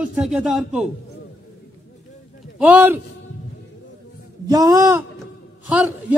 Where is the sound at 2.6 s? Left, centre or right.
Centre.